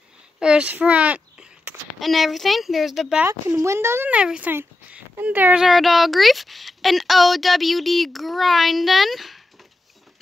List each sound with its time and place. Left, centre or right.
0.4 s a sound: centre
2.0 s speech: centre
3.5 s speech: right
4.1 s speech: centre
5.6 s speech: centre